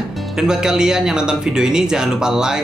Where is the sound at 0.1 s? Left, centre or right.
Centre.